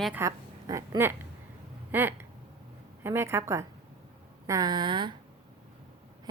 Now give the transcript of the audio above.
ม่ครับเนี่ย ให้แม่ครับก่อน นะ